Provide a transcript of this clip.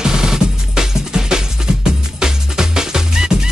(no speech)